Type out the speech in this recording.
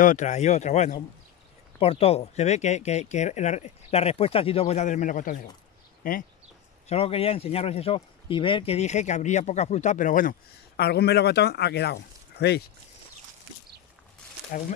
Otra y otra, bueno, por todo. Se ve que la respuesta ha sido buena del melocotonero, ¿eh? Solo quería enseñaros eso y ver que dije que habría poca fruta, pero bueno, algún melocotón ha quedado, ¿lo veis?